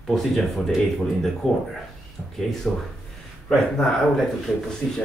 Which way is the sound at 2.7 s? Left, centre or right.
Centre.